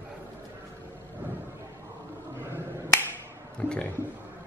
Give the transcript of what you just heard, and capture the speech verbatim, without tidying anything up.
Okay.